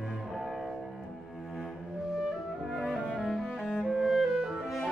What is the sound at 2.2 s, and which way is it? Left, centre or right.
Music, centre.